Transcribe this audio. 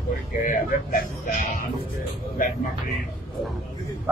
Kɔri kɛ a bɛ pilasi ta, an bɛ kɛ kelen ye.